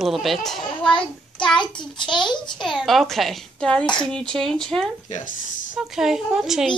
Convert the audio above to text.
A little bit. I want Dad to change him. Okay. Daddy, can you change him? Yes. Okay, we'll change.